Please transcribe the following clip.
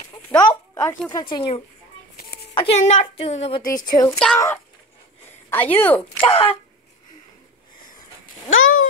No, I can continue. I cannot do it with these two. Are you? No!